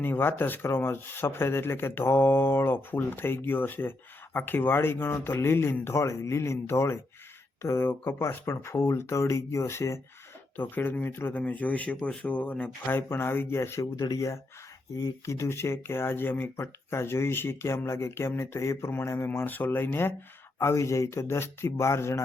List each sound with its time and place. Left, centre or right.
0.0 s speech: left
10.6 s speech: left